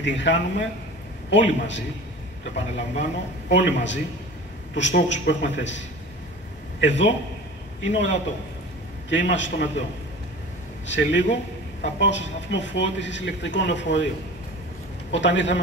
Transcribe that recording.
Επιτυγχάνουμε όλοι μαζί, το επαναλαμβάνω, όλοι μαζί, τους στόχους που έχουμε θέσει. Εδώ είναι ορατό και είμαστε στο μετρό. Σε λίγο θα πάω στο σταθμό φόρτισης ηλεκτρικών λεωφορείων. Όταν ήρθαμε